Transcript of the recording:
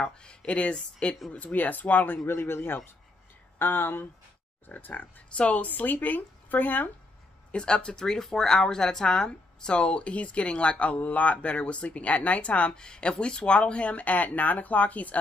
Swaddling really, really helps. At a time. So sleeping for him is up to 3 to 4 hours at a time. So he's getting like a lot better with sleeping at nighttime. If we swaddle him at 9 o'clock, he's up.